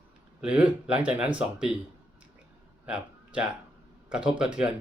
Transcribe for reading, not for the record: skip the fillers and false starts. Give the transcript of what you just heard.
หรือหลังจากนั้น 2 ปี นะครับจะ กระทบกระเทือน